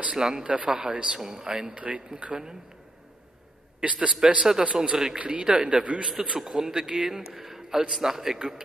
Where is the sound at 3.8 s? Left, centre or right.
Right.